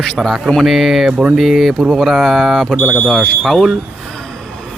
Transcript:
তারা আক্রমণে বরুন্ডি পূর্বপাড়া ফুটবল একাদশ। ফাউল।